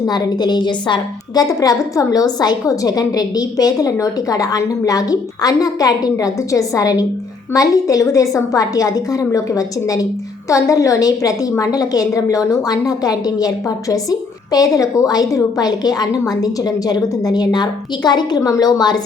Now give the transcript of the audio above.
ఉన్నారని తెలియజేశారు. గత ప్రభుత్వంలో సైకో జగన్ రెడ్డి పేదల నోటికాడ అన్నం లాగి అన్నా క్యాంటీన్ రద్దు చేశారని, మళ్లీ తెలుగుదేశం పార్టీ అధికారంలోకి వచ్చిందని, తొందరలోనే ప్రతి మండల కేంద్రంలోనూ అన్నా క్యాంటీన్ ఏర్పాటు చేసి పేదలకు 5 రూపాయలకే అన్నం అందించడం జరుగుతుందని అన్నారు. ఈ కార్యక్రమంలో మారిశెట్టి.